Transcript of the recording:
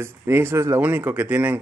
Eso es lo único que tienen.